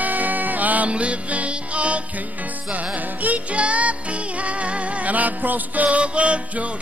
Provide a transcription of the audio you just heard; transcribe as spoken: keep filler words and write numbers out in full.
I'm living on Canaan side, Egypt behind, and I've crossed over Jordan.